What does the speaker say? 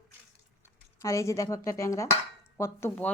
আর এই যে দেখো একটা ট্যাংরা কত বড়।